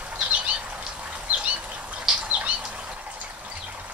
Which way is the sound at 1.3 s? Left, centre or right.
Right.